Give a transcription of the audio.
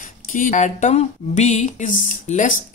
कि atom B is less.